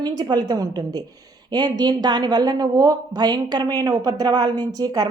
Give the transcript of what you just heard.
మించి ఫలితం ఉంటుంది. దానివల్ల నువ్వు భయంకరమైన ఉపద్రవాల నుంచి, కర్మ.